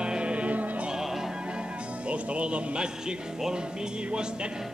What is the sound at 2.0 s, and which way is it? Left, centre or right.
Speech, right.